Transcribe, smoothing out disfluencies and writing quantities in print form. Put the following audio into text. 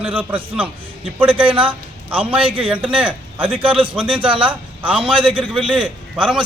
ఈరోజు ప్రశ్నిస్తున్నాం. ఇప్పటికైనా ఆ అమ్మాయికి వెంటనే అధికారులు స్పందించాలా? ఆ అమ్మాయి దగ్గరికి వెళ్ళి పరామర్శ.